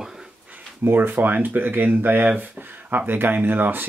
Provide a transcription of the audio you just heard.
more refined, but again, they have upped their game in the last